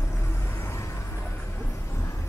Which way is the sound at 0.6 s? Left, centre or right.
Left.